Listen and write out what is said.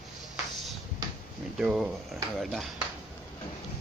Medyo haggard na.